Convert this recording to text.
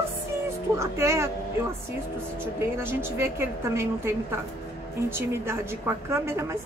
Assisto, até eu assisto o sítio dele, a gente vê que ele também não tem muita intimidade com a câmera, mas